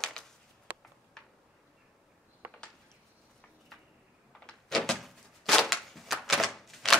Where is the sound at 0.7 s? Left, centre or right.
Right.